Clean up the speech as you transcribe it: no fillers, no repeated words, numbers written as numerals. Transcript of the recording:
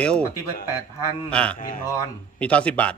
ว ตีไป8,000มีทอน มีทอน10 บาท